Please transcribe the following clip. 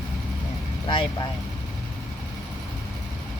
เนี่ยไล่ไป